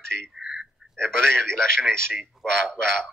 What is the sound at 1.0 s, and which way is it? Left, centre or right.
Speech, centre.